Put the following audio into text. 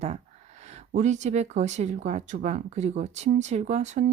우리 집의 거실과 주방 그리고 침실과 손님.